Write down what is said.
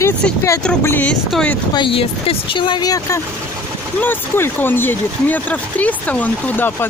35 рублей стоит поездка с человека. Ну, сколько он едет? Метров 300 вон туда по